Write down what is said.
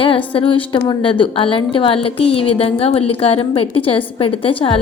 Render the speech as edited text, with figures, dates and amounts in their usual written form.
అస్సలు ఇష్టం ఉండదు. అలాంటి వాళ్ళకి ఈ విధంగా ఉల్లికారం పెట్టి చేసి పెడితే చాలా.